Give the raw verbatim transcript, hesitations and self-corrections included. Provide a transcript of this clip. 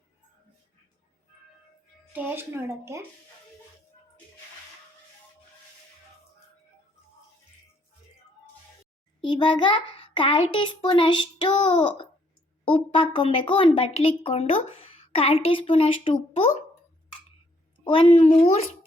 Taste ನೋಡೋಕ್ಕೆ. ಇವಾಗ ಕಾಲು tea ಸ್ಪೂನಷ್ಟು ಉಪ್ಪು ಹಾಕ್ಕೊಬೇಕು. ಒಂದು ಬಟ್ಲಿಕ್ಕೊಂಡು ಕಾಲು ಟೀ ಸ್ಪೂನಷ್ಟು ಉಪ್ಪು, ಒಂದು ಮೂರು.